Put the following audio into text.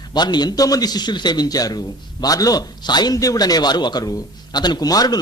వారిని ఎంతో మంది శిష్యులు సేవించారు. వారిలో సాయందేవుడు అనేవారు ఒకరు. అతని కుమారుడు.